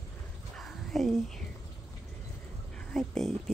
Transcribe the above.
Hi. Hi, baby.